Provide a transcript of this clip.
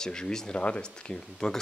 Жизнь, радость, такие.